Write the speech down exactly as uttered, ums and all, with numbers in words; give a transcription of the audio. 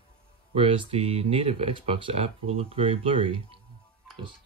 Whereas the native Xbox app will look very blurry. Just